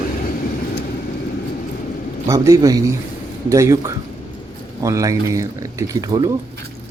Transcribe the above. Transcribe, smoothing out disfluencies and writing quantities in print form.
ভাবতেই পারিনি। যাই হোক, অনলাইনে টিকিট হলো।